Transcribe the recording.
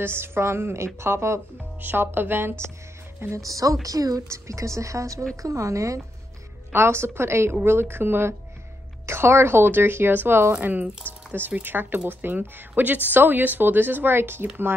This from a pop-up shop event, and it's so cute because it has Rilakkuma on it. I also put a Rilakkuma card holder here as well, and this retractable thing, which is so useful. This is where I keep